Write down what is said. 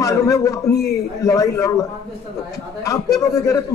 मालूम है, वो अपनी लड़ाई लड़ रहा है। आप बोलोगे कि अरे।